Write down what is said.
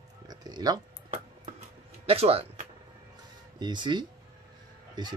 Natin ilaw. Next one. Easy. Easy.